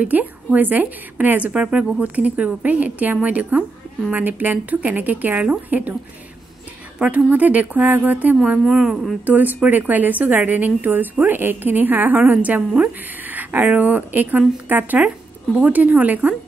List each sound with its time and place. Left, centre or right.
0.0 s a woman's voice: right
7.0 s a woman's voice: right
8.6 s speech: centre
9.2 s a woman's voice: right